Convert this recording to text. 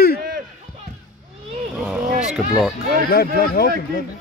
Oh, that's a good block. Vlad, help him. Vlad.